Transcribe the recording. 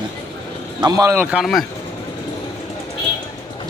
நம்ம ஆளுங்களை காணுமே.